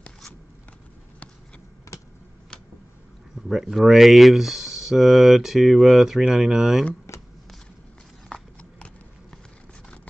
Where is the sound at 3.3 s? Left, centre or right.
Centre.